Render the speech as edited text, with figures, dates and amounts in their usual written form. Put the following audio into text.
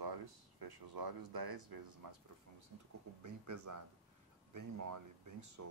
Olhos, feche os olhos 10 vezes mais profundo. Sinta o corpo bem pesado, bem mole, bem solto.